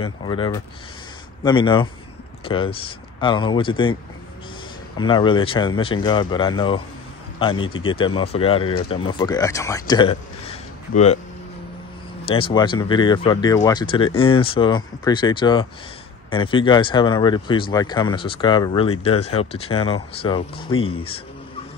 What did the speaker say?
Or whatever. Let me know, because I don't know what to think. I'm not really a transmission guy, but I know I need to get that motherfucker out of there if that motherfucker acting like that. But thanks for watching the video. If y'all did watch it to the end, so appreciate y'all. And if you guys haven't already, please like, comment, and subscribe. It really does help the channel. So please.